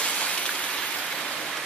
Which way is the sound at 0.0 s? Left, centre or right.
Left.